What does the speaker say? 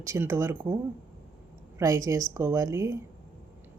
వచ్చేంత వరకు ఫ్రై చేసుకోవాలి.